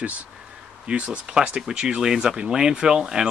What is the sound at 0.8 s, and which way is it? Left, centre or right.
Speech, right.